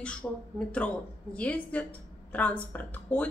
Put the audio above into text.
Метро ездит, транспорт ходит.